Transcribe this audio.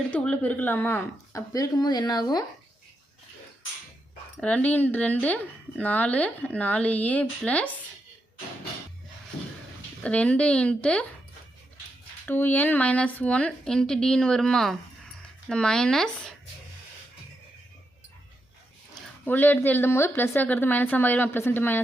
எடுத்து உள்ளே பெருக்கலாமா? அப்போ பெருக்கும்போது என்னாகும்? ரெண்டு இன்ட்டு ரெண்டு நாலு, நாலு ஏ ப்ளஸ் ரெண்டு into two n minus one into டின்னு வருமா? இந்த மைனஸ் உள்ளே எடுத்து எழுதும் போது ப்ளஸ் ஆகிறது மைனஸாக மாறிடும். Plus into minus.